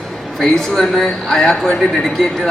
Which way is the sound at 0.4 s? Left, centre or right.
Centre.